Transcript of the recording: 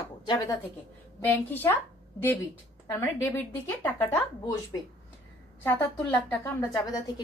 জাবেদা থেকে। ব্যাংক হিসাব ডেবিট, তার মানে ডেবিট দিকে টাকাটা বসবে। 77 লাখ টাকা আমরা জাবেদা থেকে।